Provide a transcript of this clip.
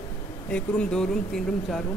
एक रूम, दो रूम, तीन रूम, चार रूम।